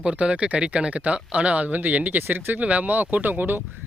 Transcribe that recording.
பொறுத்தளவுக்கு கறி கணக்கு தான். ஆனால் அது வந்து எண்ணிக்கை சிறுக்கு சிறுக்குன்னு வேகமாக கூட்டம் கூடும்.